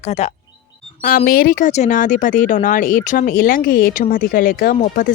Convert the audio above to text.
அமெரிக்க ஜனாதிபதி Donald Trump இலங்கை ஏற்றுமதிகளுக்கு 30%